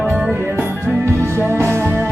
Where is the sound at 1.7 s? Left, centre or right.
Right.